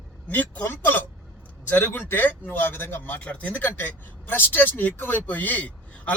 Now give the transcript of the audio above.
నీ కొంపలో జరుగుంటే నువ్వు ఆ విధంగా మాట్లాడుతావు. ఎందుకంటే ఫ్రస్ట్రేషన్ ఎక్కువైపోయి.